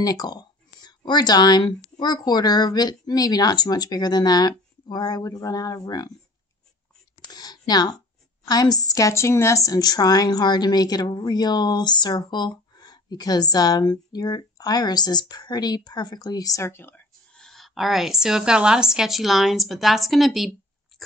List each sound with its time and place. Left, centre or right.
0.0 s a woman's voice: left
7.2 s a sound: left
8.5 s a woman's voice: left
16.6 s speech: left
17.3 s a woman's voice: centre